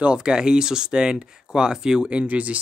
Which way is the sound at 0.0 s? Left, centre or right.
Centre.